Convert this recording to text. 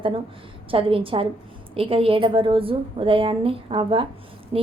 చదివించారు. ఇక ఏడవ రోజు ఉదయాన్నే అవ్వ.